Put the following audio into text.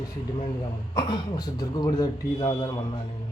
డిమాండ్గా ఉంది. అసలు దుర్గగుడి దగ్గర టీ తాగుదాం అన్నా నేను.